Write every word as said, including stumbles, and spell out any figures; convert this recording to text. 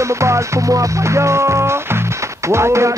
Me ball for more fire. Why?